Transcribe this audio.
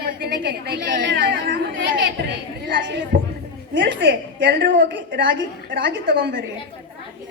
ಮುದ್ದಿನ ಕೆತ್ತಬೇಕು. ನಿಲ್ಸಿ, ಎಲ್ರೂ ಹೋಗಿ ರಾಗಿ ತಗೊಂಬರ್ರಿ.